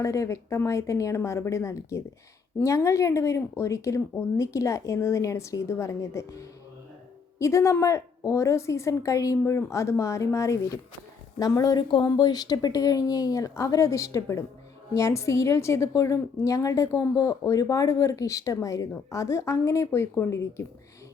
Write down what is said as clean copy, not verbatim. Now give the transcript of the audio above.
വളരെ വ്യക്തമായി തന്നെയാണ് മറുപടി നൽകിയത്. ഞങ്ങൾ രണ്ടുപേരും ഒരിക്കലും ഒന്നിക്കില്ല എന്ന് തന്നെയാണ് ശ്രീതു പറഞ്ഞത്. ഇത് നമ്മൾ ഓരോ സീസൺ കഴിയുമ്പോഴും അത് മാറി മാറി വരും. നമ്മളൊരു കോംബോ ഇഷ്ടപ്പെട്ട് കഴിഞ്ഞ് കഴിഞ്ഞാൽ അവരത് ഇഷ്ടപ്പെടും. ഞാൻ സീരിയൽ ചെയ്തപ്പോഴും ഞങ്ങളുടെ കോംബോ ഒരുപാട് പേർക്ക് ഇഷ്ടമായിരുന്നു. അത് അങ്ങനെ പോയിക്കൊണ്ടിരിക്കും.